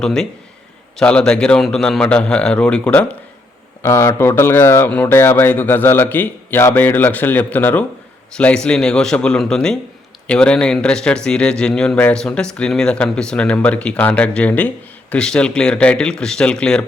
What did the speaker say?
ఉంటుంది. చాలా దగ్గర ఉంటుందన్నమాట రోడ్ కూడా. టోటల్గా 155 గజాలకి 57 లక్షలు చెప్తున్నారు. స్లైట్లీ నెగోషియబుల్ ఉంటుంది. ఎవరైనా interested, serious, genuine buyers ఉంటే స్క్రీన్ మీద కనిపిస్తున్న నెంబర్కి కాంటాక్ట్ చేయండి. Crystal clear title, crystal clear.